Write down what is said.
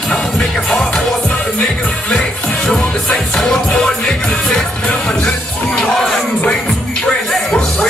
I'ma make it hard for a sucker nigga to flex. Show 'em this ain't squad for a nigga to test. Pimp my nuts too large and we way too fresh. Work way.